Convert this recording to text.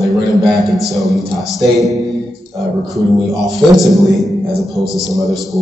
Running back, and so Utah State recruited me offensively as opposed to some other schools.